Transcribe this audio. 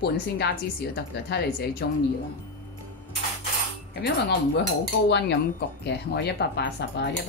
半先加芝士都得嘅，睇你自己中意啦。咁因為我唔會好高溫咁焗嘅，我180啊，一百。